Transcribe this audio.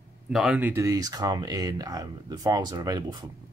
Not only do these come in, the files are available for